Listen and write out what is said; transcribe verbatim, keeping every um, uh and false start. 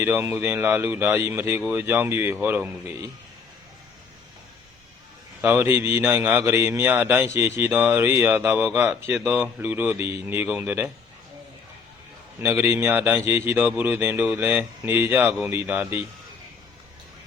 တော်မူစဉ်လာလုဒါယီမထေကိုအကြောင်းပြု၍ဟောတော်မူလေ၏။သာဝတိပြည်၌ငါးကုဋေမျှအတိုင်းရှည်ရှိသောအရိယာသာဝကဖြစ်သောလူတို့သည်နေကုန်သည်။နဂရီမြအတိုင်းရှည်ရှိသောပုထုဇဉ်တို့လည်းနေကြကုန်သည်သာတည်း။